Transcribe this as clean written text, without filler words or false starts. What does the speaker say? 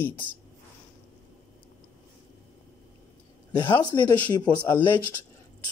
The House leadership was alleged.